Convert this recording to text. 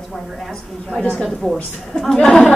Why you're asking. I just got divorced. Oh.